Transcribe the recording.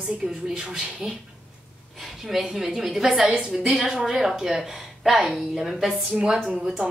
Que je voulais changer. Il m'a dit mais t'es pas sérieuse, tu veux déjà changer alors que là il a même pas 6 mois ton nouveau teint.